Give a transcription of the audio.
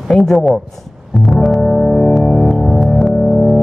Angel Waltz.